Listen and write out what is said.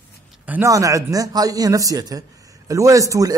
هنا أنا عندنا هاي هي نفسيتها ال waste.